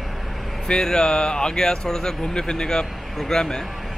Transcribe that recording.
फिर आगे आज थोड़ा सा घूमने फिरने का प्रोग्राम है।